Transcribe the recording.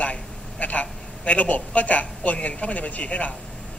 นะครับ ในระบบก็จะโอนเงินเข้ามาในบัญชีให้เรา